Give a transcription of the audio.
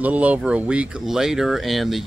A little over a week later, and the